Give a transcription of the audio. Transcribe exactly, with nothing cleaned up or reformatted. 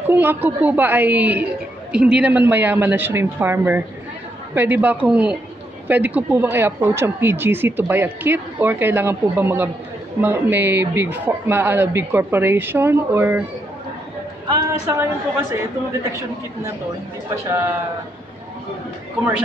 Kung ako po ba ay hindi naman mayaman na shrimp farmer, pwede ba kung pwede ko po bang i-approach ang P G C to buy a kit or kailangan po ba mga, mga may big ma, ano, big corporation or Ah, sa ngayon po kasi itong detection kit na to, hindi pa siya commercial.